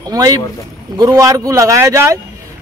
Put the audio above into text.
वही गुरुवार को लगाया जाए।